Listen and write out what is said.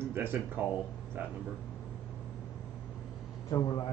I said call that number. So we're live.